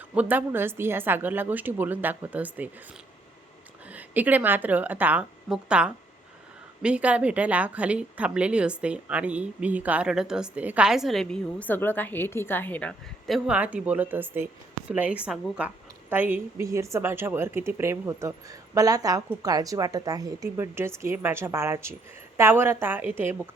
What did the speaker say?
मुद्दामूनच ती ह्या सागरला गोष्टी बोलून दाखवत असते. इकडे मात्र आता मुक्ता मिहिकाला भेटायला खाली थांबलेली असते आणि मिहिका रडत असते. काय झालंय मिहू, सगळं काही ठीक आहे ना? तेव्हा ती बोलत असते, तुला एक सांगू का ताई, मिहीरचं माझ्यावर किती प्रेम होतं. मला आता खूप काळजी वाटत आहे, ती म्हणजेच की माझ्या बाळाची. त्यावर आता इथे मुक्ता.